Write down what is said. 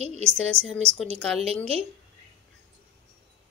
इस तरह से हम इसको निकाल लेंगे।